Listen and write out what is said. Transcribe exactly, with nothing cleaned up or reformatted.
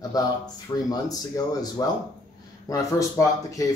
about three months ago as well. When I first bought the K.